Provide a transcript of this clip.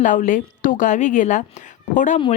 लावले. तो गावी गेला. फोडामुळे.